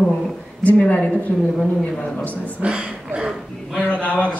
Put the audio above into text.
जिम्मेवारी त फिल्मले पनि निर्वाह गर्छ यसमा। म एउटा दावाको।